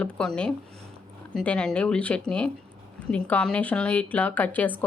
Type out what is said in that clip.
కలుపుకోండి. అంతేనండి ఉల్లి చట్నీ. దీని కాంబినేషన్లో ఇట్లా కట్ చేసుకో.